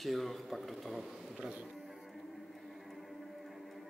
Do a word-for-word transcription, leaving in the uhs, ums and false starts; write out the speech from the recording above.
Pak do toho obrazu.